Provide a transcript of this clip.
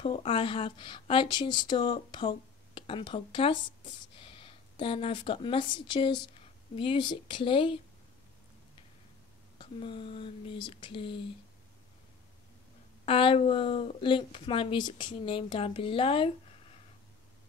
I have iTunes Store and podcasts. Then I've got messages, Musical.ly. Come on, Musical.ly. I will link my Musical.ly name down below.